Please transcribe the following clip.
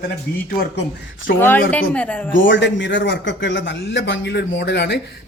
തന്നെ ബീറ്റ് വർക്കും സ്റ്റോൺ വർക്കും ഗോൾഡൻ മിറർ വർക്കൊക്കെ ഉള്ള നല്ല ഭംഗിയുള്ള ഒരു മോഡലാണ്.